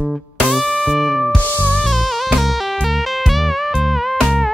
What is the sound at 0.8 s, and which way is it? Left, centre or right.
Music, centre.